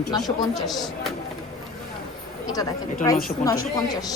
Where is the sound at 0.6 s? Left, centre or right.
Centre.